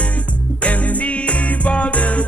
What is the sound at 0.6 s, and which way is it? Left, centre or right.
Music, left.